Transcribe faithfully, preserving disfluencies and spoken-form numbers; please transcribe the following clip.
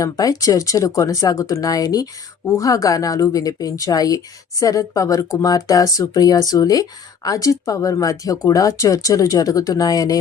పై చర్చలు కొనసాగుతున్నాయని ఊహాగానాలు వినిపించాయి. శరద్ పవార్ కుమార్తె సుప్రియా సూలే, అజిత్ పవార్ మధ్య కూడా చర్చలు జరుగుతున్నాయనే.